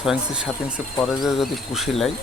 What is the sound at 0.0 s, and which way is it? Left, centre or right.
Speech, centre.